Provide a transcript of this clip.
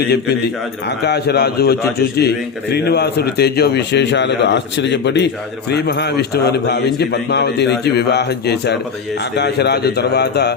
చెప్పింది. ఆకాశరాజు వచ్చి చూచి శ్రీనివాసుడి తేజో విశేషాలకు ఆశ్చర్యపడి శ్రీ మహావిష్ణువు అని భావించి పద్మావతినిచ్చి వివాహం చేశాడు. ఆకాశరాజు తర్వాత.